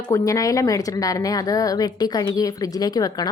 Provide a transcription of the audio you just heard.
കുഞ്ഞനയില മേടിച്ചിട്ടുണ്ടായിരുന്നേ, അത് വെട്ടി കഴുകി ഫ്രിഡ്ജിലേക്ക് വെക്കണം.